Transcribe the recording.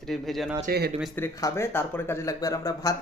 ভেজানো আছে, হেড মিস্ত্রি খাবে, তারপরে কাজে লাগবে। আর আমরা ভাত।